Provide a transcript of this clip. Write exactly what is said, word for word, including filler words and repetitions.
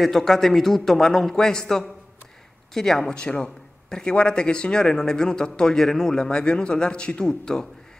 Toccatemi tutto ma non questo? Chiediamocelo, perché guardate che il Signore non è venuto a togliere nulla, ma è venuto a darci tutto.